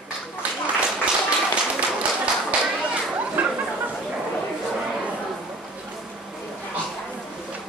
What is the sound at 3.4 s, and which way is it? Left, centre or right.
Chatter, right.